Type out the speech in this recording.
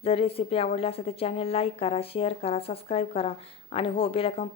जर रेसिपी आवडली असेल तर चॅनल लाईक करा, शेअर करा, सबस्क्राईब करा आणि हो, बेल आयकॉन.